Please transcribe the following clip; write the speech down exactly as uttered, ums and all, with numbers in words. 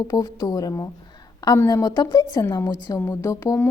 Повторимо. А мнемотаблиця нам у цьому допоможе.